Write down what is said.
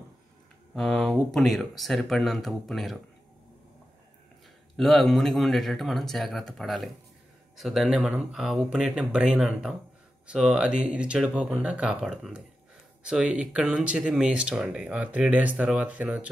ఉప్పు నీరు, సరిపడినంత ఉప్పు నీరు లో అవి మునిగి ఉండేటట్టు మనం జాగ్రత్త పడాలి. సో దాన్నే మనం ఆ ఉప్పు నీటిని బ్రెయిన్ అంటాం. సో అది ఇది చెడిపోకుండా కాపాడుతుంది. సో ఇక్కడ నుంచి ఇది మీ ఇష్టం అండి, 3 డేస్ తర్వాత తినవచ్చు.